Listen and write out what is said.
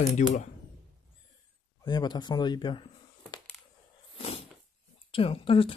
点丢了，我先把它放到一边。这样，但是。